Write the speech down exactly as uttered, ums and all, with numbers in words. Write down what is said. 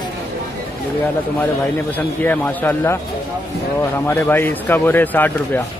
ये वाला तुम्हारे भाई ने पसंद किया है माशाल्लाह। और हमारे भाई इसका बोल रहे साठ रुपया।